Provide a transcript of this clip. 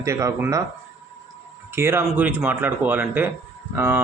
అంతేకాకుండా కేరామ్ గురించి మాట్లాడుకోవాలంటే.